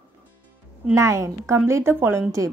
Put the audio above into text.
9. Complete the following table.